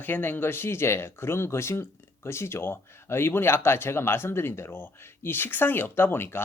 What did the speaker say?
해낸 것이 이제 그런 것이죠. 이분이 아까 제가 말씀드린 대로 이 식상이 없다 보니까.